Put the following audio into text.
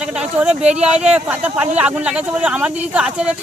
ডাকছে, ওরে বেরিয়ে আয় রে, কথা পালিয়ে আগুন লাগাচ্ছে বলে আমাদেরই তো আছে রে।